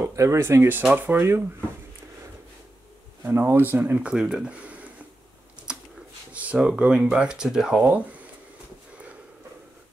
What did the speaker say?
Everything is sought for you and all is included. So going back to the hall.